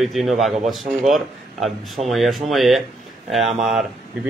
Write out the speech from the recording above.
চৈতন্য ভাগবত সংঘর সময়ে সময়ে আমার বিভিন্ন।